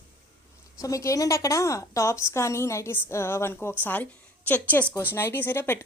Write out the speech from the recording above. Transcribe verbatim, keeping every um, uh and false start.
So మీకు ఏంటంటే అక్కడ టాప్స్ కానీ నైటీస్ వనుకో ఒకసారి చెక్ చేసుకోవచ్చు. నైటీస్ అయితే పెట్టు.